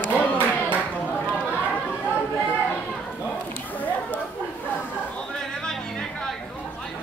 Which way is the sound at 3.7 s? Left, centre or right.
Centre.